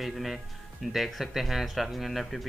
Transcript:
में देख सकते हैं। Stacking NFT।